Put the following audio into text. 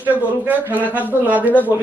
গরুকে খানা খাদ্য না দিলে।